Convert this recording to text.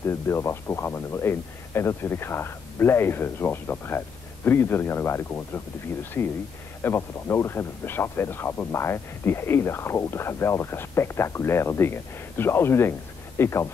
De Bill was programma nummer 1. En dat wil ik graag blijven, zoals u dat begrijpt. 23 januari komen we terug met de vierde serie. En wat we nog nodig hebben, we zat weddenschappen, maar die hele grote, geweldige, spectaculaire dingen. Dus als u denkt, ik kan